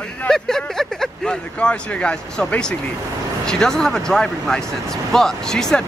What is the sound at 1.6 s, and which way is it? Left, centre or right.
Speech, centre.